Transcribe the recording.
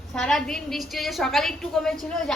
সারাদিন বৃষ্টি হয়েছে, সকালে একটু কমেছিল।